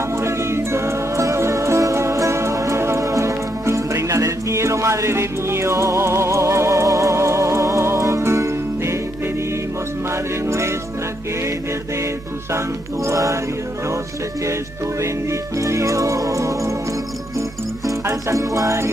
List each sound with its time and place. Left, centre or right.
0.1 s music: right
10.5 s music: right
12.5 s music: right
14.4 s music: right
17.8 s music: right